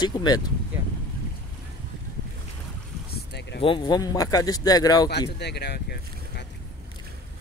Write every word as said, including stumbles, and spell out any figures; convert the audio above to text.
cinco metros. Aqui, ó. Vamos, vamos marcar desse degrau aqui. Quatro degrau aqui, ó. Quatro.